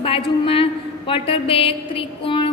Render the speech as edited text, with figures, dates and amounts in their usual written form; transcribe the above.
બાજુમાં ક્વાર્ટરબેક, ત્રિકોણ.